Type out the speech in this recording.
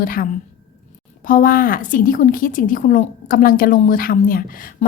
ทำ เพราะว่าสิ่งที่คุณคิดสิ่งที่คุณกำลังจะลงมือทำเนี่ย